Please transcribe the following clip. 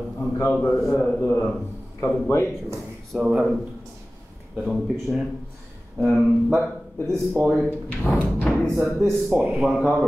Uncover the covered way, so I haven't that on the picture here. But at this point, it is at this spot one.